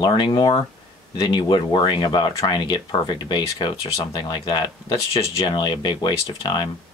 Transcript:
Learning more than you would worrying about trying to get perfect base coats or something like that. That's just generally a big waste of time.